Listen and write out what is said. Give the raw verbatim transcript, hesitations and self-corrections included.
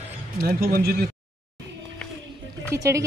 Nine four one zero. Khichdi.